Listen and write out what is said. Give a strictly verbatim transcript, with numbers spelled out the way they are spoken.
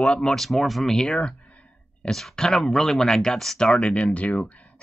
Up much more from here. It's kind of really when I got started into